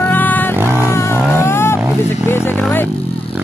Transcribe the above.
Alright. Bisik-bisik na bay.